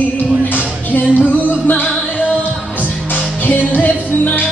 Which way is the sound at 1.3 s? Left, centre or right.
Left.